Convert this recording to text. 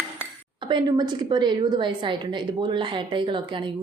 അപ്പോൾ എന്റെ ഉമ്മച്ചിക്ക് ഇപ്പോൾ ഒരു 70 വയസ്സായിട്ടുണ്ട്. ഇതുപോലുള്ള ഹെയർ ടൈകളൊക്കെയാണ് യൂസ്.